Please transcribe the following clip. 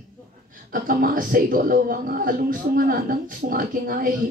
Akama aseidoh lou vanga, alungsunga na nang chunga kingai ahi.